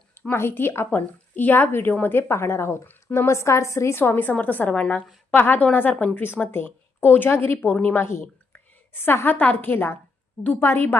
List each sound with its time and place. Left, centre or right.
0.3 s a woman's voice: left
4.0 s a woman's voice: left
8.0 s a woman's voice: left